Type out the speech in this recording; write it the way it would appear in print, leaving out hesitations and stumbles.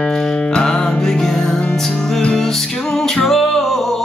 I began to lose control.